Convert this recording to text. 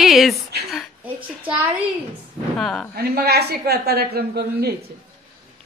140. हा. आणि मग असे पराक्रम करून घ्यायचे.